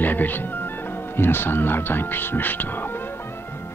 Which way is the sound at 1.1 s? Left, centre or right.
Left.